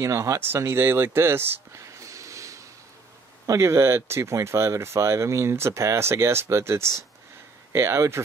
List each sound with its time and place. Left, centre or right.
0.0 s speech: right
0.4 s speech: right
1.7 s snort: right
3.4 s speech: right